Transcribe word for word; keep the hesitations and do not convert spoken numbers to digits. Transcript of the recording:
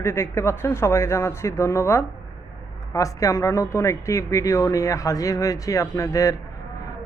দেখতে পাচ্ছেন, সবাইকে জানাচ্ছি ধন্যবাদ। আজকে আমরা নতুন একটি ভিডিও নিয়ে হাজির হয়েছি আপনাদের।